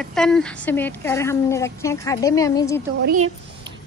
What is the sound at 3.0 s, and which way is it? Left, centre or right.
Speech, right.